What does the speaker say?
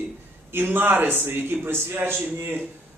І нариси, які присвячені.